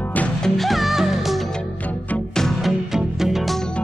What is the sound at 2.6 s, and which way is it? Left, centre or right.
Music, centre.